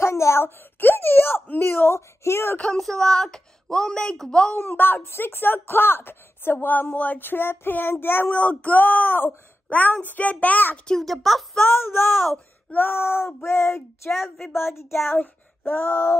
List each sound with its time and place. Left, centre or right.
0.0 s a sound: left
0.4 s a sound: left
2.0 s speech: left
2.8 s a woman's voice: centre
4.6 s speech: left
8.3 s speech: left
10.9 s speech: centre
11.6 s speech: left
14.8 s child singing: left
15.6 s speech: left